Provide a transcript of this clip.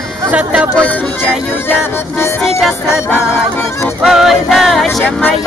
За тобой скучаю я, без тебя страдаю. Ой, дача моя.